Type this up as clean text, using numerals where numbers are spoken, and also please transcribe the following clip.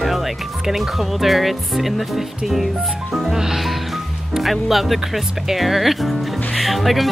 Like, it's getting colder, it's in the 50s. I love the crisp air. Like, I'm